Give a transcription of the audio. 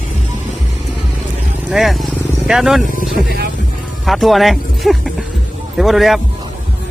นี่แค่นุ่น พาทัวร์เนี่ย เดี๋ยวดูดิครับ